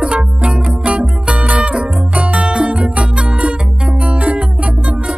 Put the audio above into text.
(no speech)